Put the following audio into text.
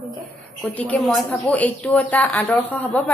গতিকে মই ভাবোঁ এইটো এটা আদৰ্শ হ'ব।